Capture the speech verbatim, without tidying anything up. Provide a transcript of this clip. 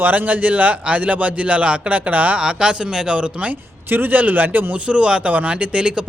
వరంగల్ జిల్లా, ఆదిలాబాద్ జిల్లాలో అక్కడక్కడ ఆకాశం మేఘావృతమై చిరుజల్లులు అంటే ముసురు వాతావరణం, అంటే తేలిక.